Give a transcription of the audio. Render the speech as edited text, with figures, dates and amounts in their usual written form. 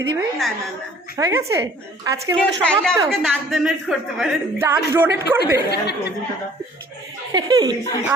দিদি ভাই? না না না। হয়ে গেছে আজকের মতো সমাপ্ত। আমাকে দাঁত ডোনেট করতে পারে। দাঁত ডোনেট করবে? এই।